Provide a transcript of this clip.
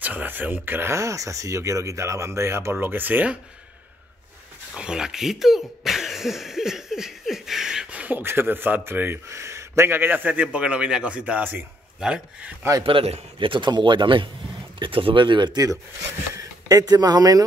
Esto de hacer un crash, así yo quiero quitar la bandeja por lo que sea. ¿Cómo la quito? Oh, qué desastre, yo. Venga, que ya hace tiempo que no vine a cositas así, ¿vale? Ay, espérate, esto está muy guay también. Esto es súper divertido. Este más o menos.